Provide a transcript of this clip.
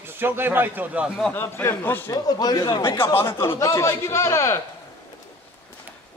Ściągaj majty od razu. No, przyjemność. Wy kabany to lubicie. Dawaj giwerę!